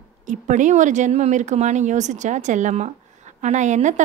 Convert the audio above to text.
இப்படியும் ஒரு ஜென்மம் இருக்குமான்னு யோசிச்சா செல்லம்மா. ஆனால் என்ன.